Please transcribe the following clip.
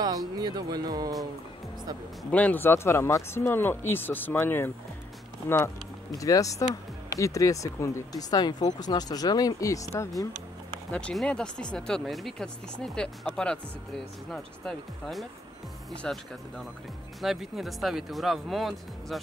Ali nije dovoljno stabilno. Blendu zatvaram maksimalno, ISO smanjujem na 200 i 30 sekundi. I stavim fokus na što želim i stavim, znači ne da stisnete odmah, jer vi kad stisnete aparat se trese. Znači stavite timer i sačekate da ono krene. Najbitnije je da stavite u RAW mod, zašto?